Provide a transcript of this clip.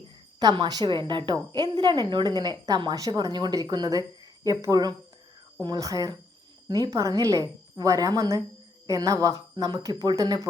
തമാശ വേണ്ടാട്ടോ, എന്തിനാണ് എന്നോടിങ്ങനെ തമാശ പറഞ്ഞുകൊണ്ടിരിക്കുന്നത് എപ്പോഴും? ഉമ്മുൽ ഖൈർ, നീ പറഞ്ഞില്ലേ വരാമെന്ന്, എന്നാ വാ, നമുക്കിപ്പോൾ തന്നെ.